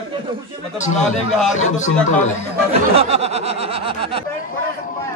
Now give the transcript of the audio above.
मतलब खिला लेंगे, हार गए तो पिज्जा खा लेंगे।